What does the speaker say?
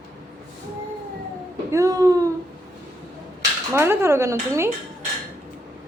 ময়লা ধরো কেন তুমি?